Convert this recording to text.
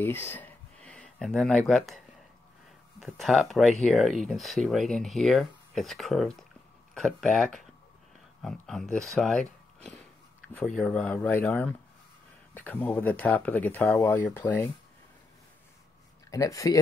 And then I've got the top right here. You can see right in here, it's curved, cut back on this side for your right arm to come over the top of the guitar while you're playing. And